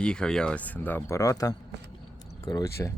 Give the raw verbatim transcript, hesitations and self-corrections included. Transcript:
Їхав я ось до апарата. Коротше,